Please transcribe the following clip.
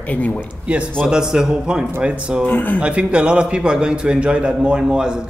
anyway. Yes, well, that's the whole point, right? So I think a lot of people are going to enjoy that more and more as it